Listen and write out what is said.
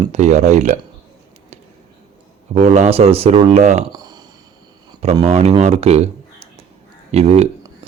തയ്യാറായില്ല. അപ്പോൾ ആ സദസ്സിലുള്ള പ്രമാണിമാർക്ക് ഇത്